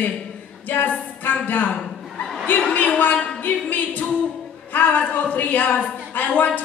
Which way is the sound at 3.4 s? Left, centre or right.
Left.